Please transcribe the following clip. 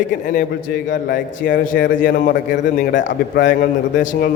Enable ചെയ്യുക. Like ചെയ്യാനും share ചെയ്യാനും മറക്കരുത്. നിങ്ങളുടെ അഭിപ്രായങ്ങൾ, നിർദ്ദേശങ്ങൾ.